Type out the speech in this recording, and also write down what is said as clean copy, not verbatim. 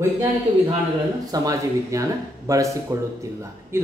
ವೈಜ್ಞಾನಿಕ ವಿಧಾನಗಳನ್ನು ಸಮಾಜ ವಿಜ್ಞಾನ ಬಳಸಿಕೊಳ್ಳುತ್ತಿಲ್ಲ. ಇದು.